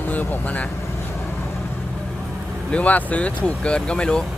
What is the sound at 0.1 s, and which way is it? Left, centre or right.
Speech, left.